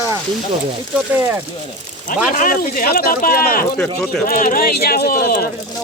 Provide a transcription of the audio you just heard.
75, 1275 રૂપિયામાં. રહી જાઓ.